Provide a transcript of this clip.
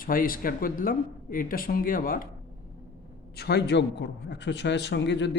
6 square করে দিলাম, এটার সঙ্গে আবার 6 যোগ করো। 106-এর সঙ্গে যদি